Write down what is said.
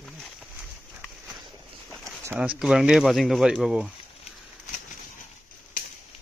Cha·na sikgiparangde Bajengdoba re·babo.